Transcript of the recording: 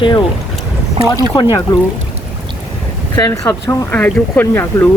ลเพราะว่าทุกคนอยากรู้ แฟนคลับช่องอายทุกคนอยากรู้